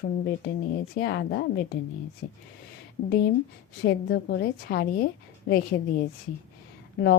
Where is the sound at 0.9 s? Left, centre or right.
Left.